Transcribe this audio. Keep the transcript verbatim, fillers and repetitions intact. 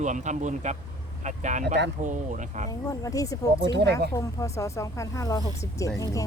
ร่วมทำบุญกับอาจารย์วัดโพนะครับ ในงวดวันที่ สิบหก สิงหาคม พศ สองพันห้าร้อยหกสิบเจ็ด เฮง